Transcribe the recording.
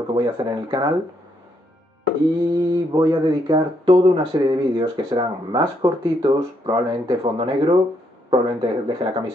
Lo que voy a hacer en el canal. Y voy a dedicar toda una serie de vídeos que serán más cortitos, probablemente fondo negro, probablemente deje la camiseta.